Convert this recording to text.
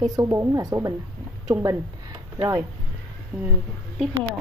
Cái số 4 là số bình trung bình. Rồi tiếp theo.